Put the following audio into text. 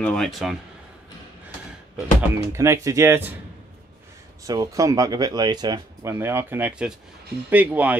The lights on, but they haven't been connected yet, so we'll come back a bit later when they are connected. BigY